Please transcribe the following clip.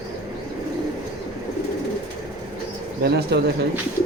ব্যালেন্সটাও দেখাই।